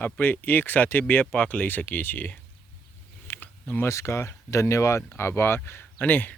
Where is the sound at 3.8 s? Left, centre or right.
Left.